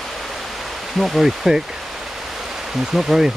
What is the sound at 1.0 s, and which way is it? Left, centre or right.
Speech, centre.